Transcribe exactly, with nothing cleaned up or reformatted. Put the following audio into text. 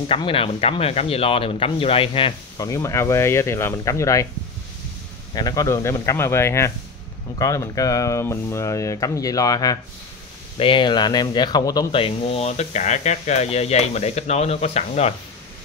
Cắm cái nào mình cắm ha, cắm dây lo thì mình cắm vô đây ha, còn nếu mà a vê thì là mình cắm vô đây. Này, nó có đường để mình cắm a vê ha, không có thì mình mình cắm dây loa ha. Đây là anh em sẽ không có tốn tiền mua tất cả các dây mà để kết nối, nó có sẵn rồi.